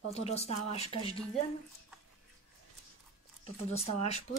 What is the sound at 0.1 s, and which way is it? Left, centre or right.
Speech, centre.